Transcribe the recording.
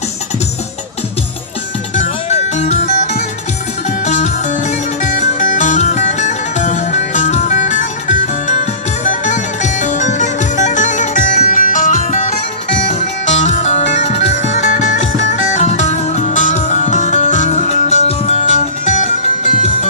(no speech)